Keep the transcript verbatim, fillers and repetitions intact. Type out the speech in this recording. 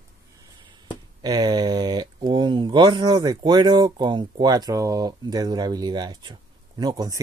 Eh, un gorro de cuero con cuatro de durabilidad hecho. No, con cinco.